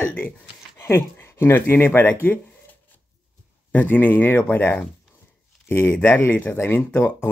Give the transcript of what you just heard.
Y no tiene para qué. No tiene dinero para darle tratamiento a